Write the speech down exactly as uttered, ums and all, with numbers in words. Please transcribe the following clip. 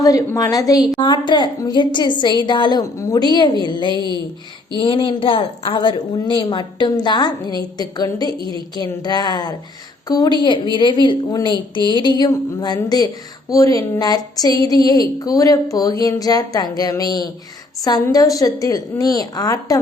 அவர் மனதை மாற்ற முயற்சி செய்தாலும் முடியவில்லை. ஏனென்றால் அவர் உன்னை மட்டும்தான் நினைத்து கொண்டு இருக்கின்றார். கூடிய விரைவில் உன்னை தேடியும் வந்து ஒரு நற்செய்தியை கூறப் போகின்றார் தங்கமே. சந்தோஷத்தில் நீ ஆட்டம்.